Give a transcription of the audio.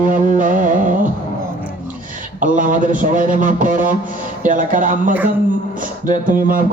আল্লাহ। আল্লাহ আমাদের সবাই মাফ করো, এলাকার আম্মা জান রে তুমি মাফ।